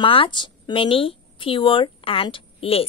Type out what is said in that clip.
Much, many, fewer and less.